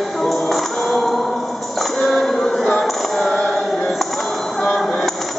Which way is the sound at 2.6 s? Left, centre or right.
Centre.